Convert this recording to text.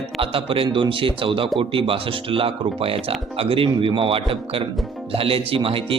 आतापर्यंत 214 कोटी 62 लाख रुपयाचा अग्रिम विमा वाटप झाल्याची माहिती.